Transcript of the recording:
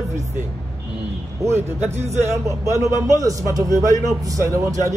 Everything. Kati nze bano ba Moses Matovu balina okutusalirawo nti ani.